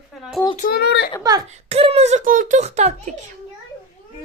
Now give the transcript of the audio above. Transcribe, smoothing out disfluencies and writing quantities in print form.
Koltuğun oraya bak, kırmızı koltuk taktik.